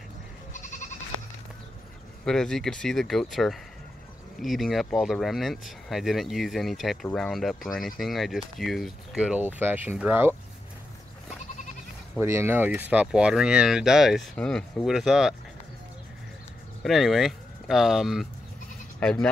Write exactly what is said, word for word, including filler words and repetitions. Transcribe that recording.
But as you can see, the goats are eating up all the remnants. I didn't use any type of Roundup or anything. I just used good old-fashioned drought. What do you know? You stop watering it and it dies. Hmm, who would have thought? But anyway, um, I've now